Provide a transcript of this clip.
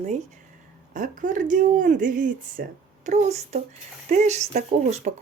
Акордіон, дивіться, просто теж з такого ж.